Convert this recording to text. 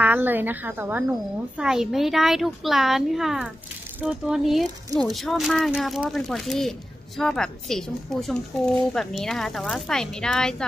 านเลยนะคะ แต่ว่าหนูใส่ไม่ได้ทุกร้านค่ะ ดูตัวนี้หนูชอบมากนะคะ เพราะว่าเป็นคนที่ชอบแบบสีชมพูชมพูแบบนี้นะคะ แต่ว่าใส่ไม่ได้จ้ะ